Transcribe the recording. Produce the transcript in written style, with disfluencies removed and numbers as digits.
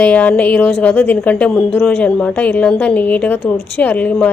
ఈ రోజు కాదు, దీనికంటే ముందు రోజు అనమాట. ఇల్లంతా నీట్గా తుడిచి అర్లీ.